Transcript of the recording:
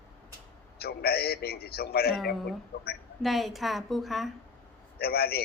ส่งได้ เพียงสิส่งมาได้ เดี๋ยวปู่ส่งให้ ได้ค่ะปู่คะ แต่ว่าเล